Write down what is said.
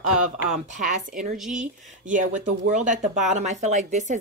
Of past energy. Yeah, with the World at the bottom, I feel like this has